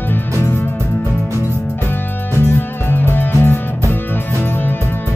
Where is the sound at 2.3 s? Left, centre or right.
Left.